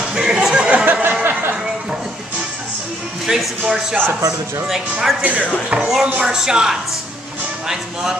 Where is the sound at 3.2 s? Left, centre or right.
Centre.